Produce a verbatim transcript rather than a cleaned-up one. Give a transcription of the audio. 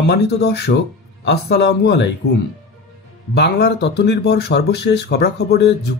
সম্মানিত দর্শক, আসসালামু আলাইকুম। বাংলার তথ্যনির্ভর সর্বশেষ খবরাখবরে।